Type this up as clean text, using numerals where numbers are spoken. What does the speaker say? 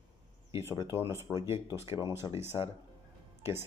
Y sobre todo en los proyectos que vamos a realizar, que